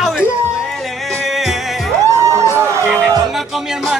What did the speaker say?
Que me ponga con mi hermano.